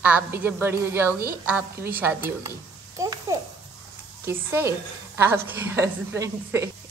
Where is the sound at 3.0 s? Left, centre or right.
Centre.